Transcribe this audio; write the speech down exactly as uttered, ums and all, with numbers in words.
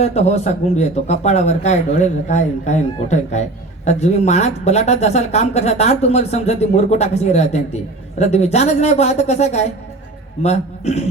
तर हो सगुंब येतो कपाळावर काय, डोळे काय, काय कुठे काय. तर तुम्ही माणात बलाटात जसाल काम करता तर तुम्हाला समजत ती मुरकुटा कशी राहते ती. आता तुम्ही जाणच नाही पाहत कसं काय मग.